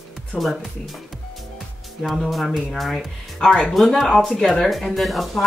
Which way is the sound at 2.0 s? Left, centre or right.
Centre.